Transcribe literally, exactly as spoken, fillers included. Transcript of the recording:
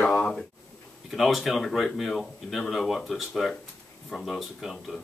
Job. You can always count on a great meal. You never know what to expect from those who come to.